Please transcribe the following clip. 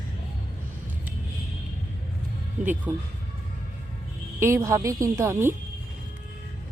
দেখুন, এইভাবে কিন্তু আমি।